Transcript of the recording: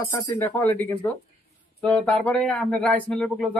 তিনটা কোয়ালিটি কিন্তু। তো তারপরে আপনার রাইস মিলের বুকলো।